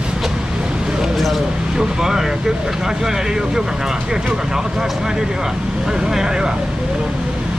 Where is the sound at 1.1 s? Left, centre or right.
Centre.